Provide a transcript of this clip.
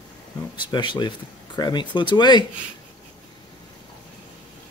Oh, especially if the crab meat floats away.